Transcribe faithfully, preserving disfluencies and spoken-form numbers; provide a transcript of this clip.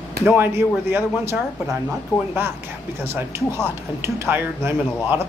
No idea where the other ones are, but I'm not going back because I'm too hot, I'm too tired, and I'm in a lot of